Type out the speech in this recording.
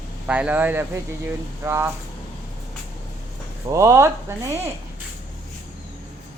ไปเลยเดี๋ยวพี่จะยืนรอ โอ๊ตมานี่